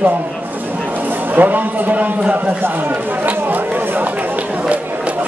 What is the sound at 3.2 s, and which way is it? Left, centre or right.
Chatter, right.